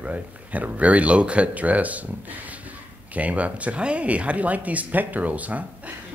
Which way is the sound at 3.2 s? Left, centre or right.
Right.